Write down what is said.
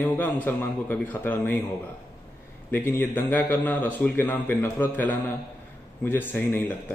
होगा, मुसलमान को कभी ख़तरा नहीं होगा। लेकिन ये दंगा करना, रसूल के नाम पे नफ़रत फैलाना मुझे सही नहीं लगता।